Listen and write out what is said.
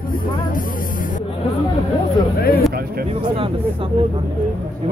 Gar nicht kennen.